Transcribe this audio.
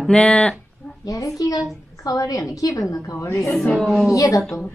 ね。やる気が変わるよね。気分が変わるよね。家だと。